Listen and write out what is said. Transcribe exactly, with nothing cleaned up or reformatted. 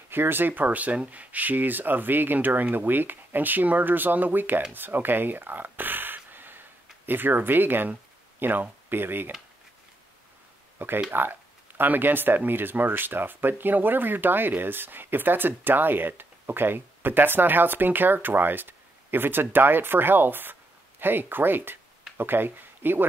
Here's a person, she's a vegan during the week, and she murders on the weekends. Okay, uh, if you're a vegan, you know, be a vegan. Okay, I, I'm against that meat is murder stuff, but, you know, whatever your diet is, if that's a diet, okay, but that's not how it's being characterized. If it's a diet for health, hey, great, okay, eat whatever.